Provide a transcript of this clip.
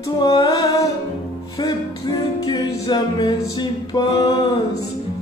Toi, fais plus que jamais j'y pense.